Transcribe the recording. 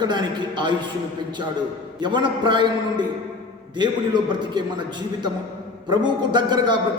బ్రతకడానికి ఆయుష్ను పెంచాడు. యవన ప్రాయము నుండి దేవునిలో బ్రతికే మన జీవితము, ప్రభువుకు దగ్గరగా.